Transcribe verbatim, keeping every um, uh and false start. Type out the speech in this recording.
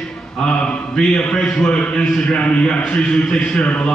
Uh, via Facebook, Instagram, you got Teresa who takes care of a lot.